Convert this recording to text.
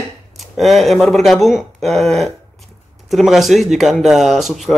Yang baru bergabung, terima kasih jika Anda subscribe.